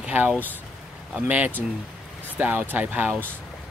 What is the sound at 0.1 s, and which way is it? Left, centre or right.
Speech, right.